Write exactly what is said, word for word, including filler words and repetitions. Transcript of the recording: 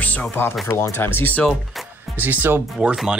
So popping for a long time. Is he still, is he still worth money?